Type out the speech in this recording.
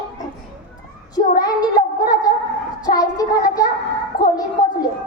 शिवरायांनी लवकरच शाहिस्तेखानाच्या खोलीत पोचले.